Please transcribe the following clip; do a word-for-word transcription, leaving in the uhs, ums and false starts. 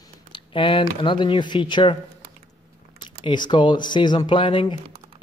And another new feature is called season planning.